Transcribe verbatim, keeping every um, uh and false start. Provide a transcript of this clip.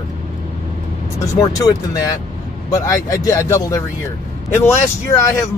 There's more to it than that, but I, I did. I doubled every year. In the last year, I have